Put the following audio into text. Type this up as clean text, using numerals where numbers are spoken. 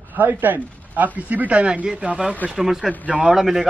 हर time आप किसी भी टाइम आएंगे तो यहाँ पर आपको कस्टमर्स का जमावड़ा मिलेगा।